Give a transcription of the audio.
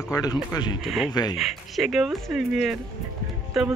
Acorda junto com a gente, é igual o velho. Chegamos primeiro. Estamos.